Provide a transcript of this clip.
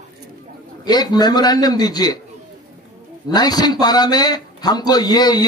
एक मेमोरेंडम दीजिए, नाइसिंगपारा में हमको ये